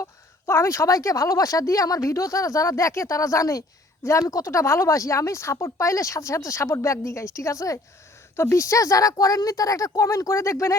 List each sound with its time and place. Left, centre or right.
0.0 s a woman's voice: left
8.4 s a woman's voice: left